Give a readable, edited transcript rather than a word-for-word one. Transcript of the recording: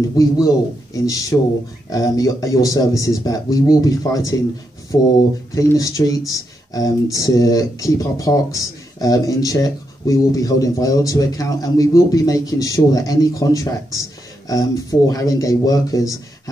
We will ensure your services back. We will be fighting for cleaner streets, to keep our parks in check. We will be holding Viola to account, and we will be making sure that any contracts for Haringey workers